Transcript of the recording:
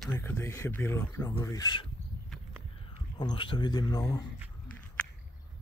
Nekada ih je bilo mnogo više. Ono što vidim novo,